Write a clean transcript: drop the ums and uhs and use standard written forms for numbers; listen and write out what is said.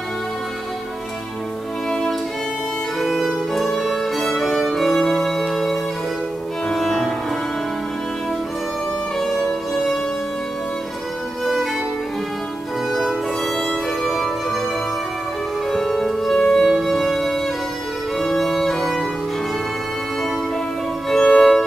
(no speech)